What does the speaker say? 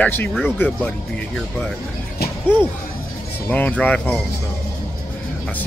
Actually, real good buddy being here, but whew, it's a long drive home, so I see.